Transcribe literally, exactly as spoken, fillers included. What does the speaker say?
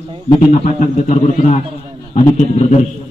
ᱢᱤᱫᱴᱮᱱ ᱱᱟᱯᱟᱭ ᱛᱟᱠ ᱵᱮᱠᱟᱨ ᱜᱚᱫ ᱠᱟᱱᱟ ᱚᱱᱤᱠᱮᱛ ᱵᱨᱟᱫᱟᱨᱥ।